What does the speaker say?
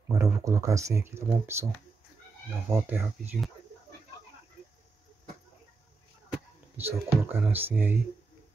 Agora eu vou colocar a senha aqui, tá bom, pessoal? Já volto aí rapidinho. Pessoal, colocando a senha aí.